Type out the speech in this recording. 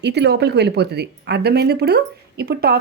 ఇది లోపలికి వెళ్ళిపోతుంది. అర్థమైంది? ఇప్పుడు టాప్.